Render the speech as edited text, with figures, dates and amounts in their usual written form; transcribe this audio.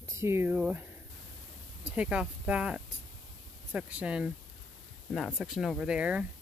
To take off that section and that section over there.